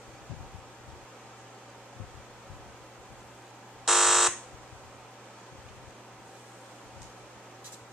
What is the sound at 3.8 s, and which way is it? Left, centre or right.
Alarm, centre.